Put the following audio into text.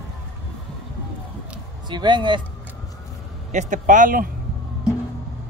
Si ven este palo.